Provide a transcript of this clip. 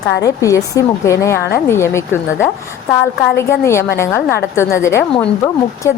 PSC മുഖേനയാണ് നിയമിക്കുന്നത്. താൽക്കാലിക നിയമനങ്ങൾ നടത്തുന്നതിന് മുൻപ് മുഖ്യ